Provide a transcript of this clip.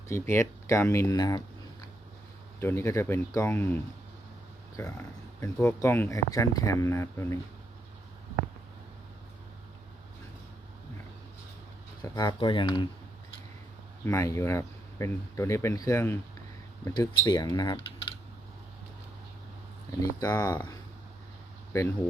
GPS Garmin นะครับ ตัวนี้ก็จะเป็นกล้อง เป็นพวกกล้อง Action Cam นะครับตัวนี้ สภาพก็ยัง ใหม่อยู่นะครับ เป็นตัวนี้เป็นเครื่อง บันทึกเสียงนะครับ อันนี้ก็ เป็นหู